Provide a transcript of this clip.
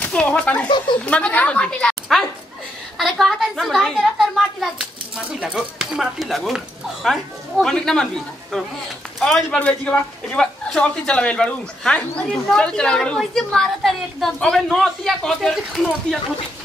कहतानी मानबी कि ना मानबी? हां। अरे कहा था सुधार ना मानी। तेरा तर माटी लागी। माटी लागो, माटी लागो। हां, मानबी कि ना मानबी? आइल बाड़ू एजी के बा चलती चलावेल बाड़ू। हां। अरे चलती चलावेल बाड़ू। कैसे मारत अरे एकदम। अबे नतिया कहते, नतिया कहते।